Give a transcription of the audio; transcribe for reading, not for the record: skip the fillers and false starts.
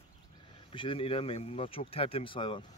Bir şeyden iğrenmeyin. Bunlar çok tertemiz hayvan.